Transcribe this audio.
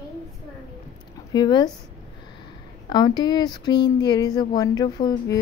Viewers, onto your screen there is a wonderful,